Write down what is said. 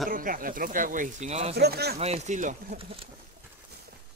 La troca, güey. Si no, no hay estilo.